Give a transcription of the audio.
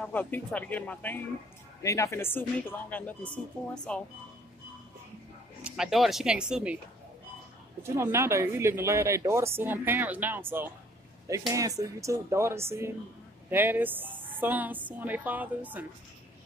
Because people try to get in my thing. They not finna sue me because I don't got nothing to sue for. So my daughter, she can't sue me. But you know, nowadays we live in the land they daughters suing parents now, so they can sue you too. Daughters suing daddies, sons suing their fathers, and.